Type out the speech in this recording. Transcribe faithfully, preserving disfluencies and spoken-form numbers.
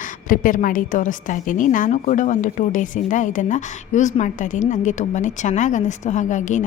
Prepare ಮಾಡಿ ತೋರಿಸ್ತಾ ಇದ್ದೀನಿ. ನಾನು ಕೂಡ ಒಂದು ಟೂ ಡೇಸಿಂದ ಇದನ್ನು ಯೂಸ್ ಮಾಡ್ತಾ ಇದ್ದೀನಿ. ನನಗೆ ತುಂಬಾ ಚೆನ್ನಾಗಿ ಅನ್ನಿಸ್ತು. ಹಾಗಾಗಿ.